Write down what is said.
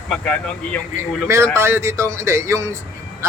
Magkano ang iyong ihulog? Meron tayo ditong, hindi, yung